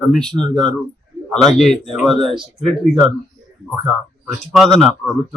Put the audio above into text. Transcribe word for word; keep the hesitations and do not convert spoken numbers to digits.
Commissioner గారు, అలాగే దేవాదాయ సెక్రటరీ గారు ఒక ప్రతిపాదన ప్రభుత్వం.